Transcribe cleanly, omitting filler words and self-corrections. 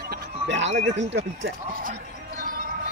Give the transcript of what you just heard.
வேலைக்குதுன்ட்டு வந்துட்டேன்.